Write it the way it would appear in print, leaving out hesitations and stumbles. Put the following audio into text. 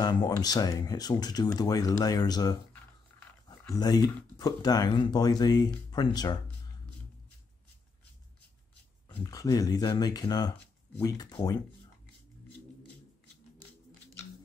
What I'm saying. It's all to do with the way the layers are put down by the printer. And clearly they're making a weak point.